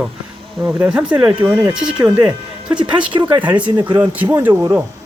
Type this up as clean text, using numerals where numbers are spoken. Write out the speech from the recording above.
그 다음에 3셀로 할 경우에는 약 70km인데 솔직히 80km까지 달릴 수 있는 그런 기본적으로.